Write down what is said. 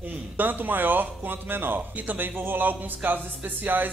1, tanto maior quanto menor. E também vou rolar alguns casos especiais.